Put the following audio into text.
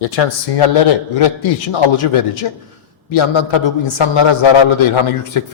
Geçen sinyalleri ürettiği için alıcı verici. Bir yandan tabii bu insanlara zararlı değil. Hani yüksek